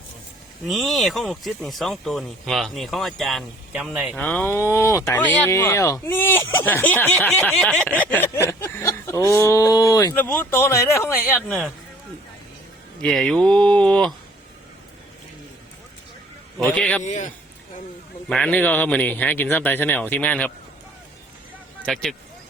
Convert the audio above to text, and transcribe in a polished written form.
นี่ของลูกศิษย์นี่สองตัวนี่ ว่า นี่ของอาจารย์จำได้ เอาตายแล้ว นี่ โอ้ย ระบุโตเลยได้ของไอแอดเนี่ย แย่อยู่ โอเคครับ หมานี่ก็ครับมื้อนี้หากินซ้ำไตชาแนลทีมงานครับ จากจึก